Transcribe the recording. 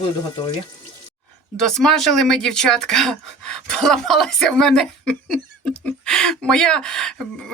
Будуть готові. Досмажили ми, дівчатка. Поламалася в мене моя.